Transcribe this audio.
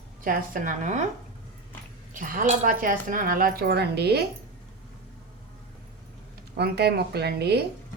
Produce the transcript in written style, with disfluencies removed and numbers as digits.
చేస్తున్నాను. చాలా బాగా చేస్తున్నాను. అలా చూడండి, వంకాయ ముక్కలండి.